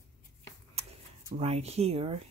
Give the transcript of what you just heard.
Right here.